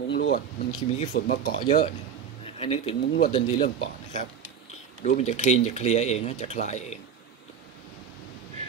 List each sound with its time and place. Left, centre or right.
0.1 s speech: left
0.7 s speech: left
1.1 s speech: left
2.6 s speech: left